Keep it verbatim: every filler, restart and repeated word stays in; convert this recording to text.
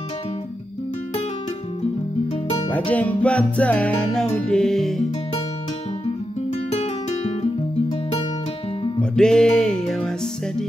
Waje mpata na ude. Ode ya wasedi.